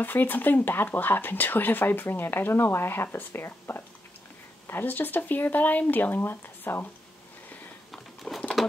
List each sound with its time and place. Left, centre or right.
0.0 s speech: left
7.9 s a sound: centre
8.6 s bird: centre